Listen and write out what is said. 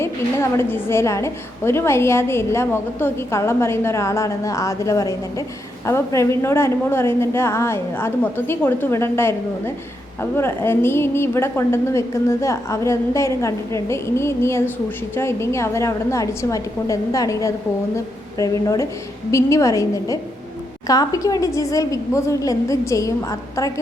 പിന്നെ നമ്മുടെ ജിസേലാണ്. ഒരു മര്യാദയില്ല, മുഖത്ത് നോക്കി കള്ളം പറയുന്ന ഒരാളാണെന്ന് ആദില പറയുന്നുണ്ട്. അപ്പോൾ പ്രവീണിനോട് അനുമോൾ പറയുന്നുണ്ട്, അത് മൊത്തത്തിൽ കൊടുത്തു വിടണ്ടായിരുന്നു എന്ന്. അപ്പോൾ നീ ഇനി ഇവിടെ കൊണ്ടുവന്ന് വെക്കുന്നത് അവരെന്തായാലും കണ്ടിട്ടുണ്ട്, ഇനി നീ അത് സൂക്ഷിച്ചോ, ഇല്ലെങ്കിൽ അവരവിടെ നിന്ന് അടിച്ചു മാറ്റിക്കൊണ്ട് എന്താണെങ്കിലും അത് പോകുമെന്ന് പ്രവീണിനോട് ബിന്നി പറയുന്നുണ്ട്. കാപ്പിക്ക് വേണ്ടി Gizele big boss വീട്ടിൽ എന്തും ചെയ്യും, അത്രയ്ക്ക്.